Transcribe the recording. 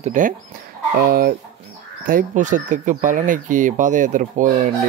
கொடுத்துட்டேன். தைப்பூசத்துக்கு பழனிக்கு பாத யாத்திரை போக வேண்டிய.